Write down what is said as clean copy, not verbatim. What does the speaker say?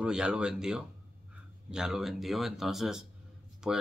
Ya lo vendió, ya lo vendió. Entonces, pues.